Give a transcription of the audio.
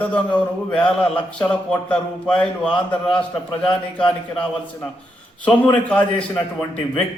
దొంగ నువ్వు. వేల లక్షల కోట్ల రూపాయలు ఆంధ్ర రాష్ట్ర ప్రజానీకానికి రావాల్సిన సొమ్ముని కాజేసినటువంటి వ్యక్తి.